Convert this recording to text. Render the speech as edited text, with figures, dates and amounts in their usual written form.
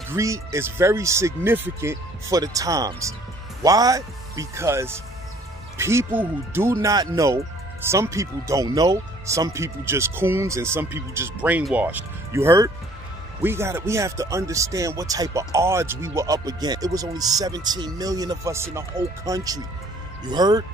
Degree is very significant for the times. Why? Because people who do not know, some people don't know, some people just coons, and some people just brainwashed. You heard? We have to understand what type of odds we were up against. It was only 17 million of us in the whole country. You heard?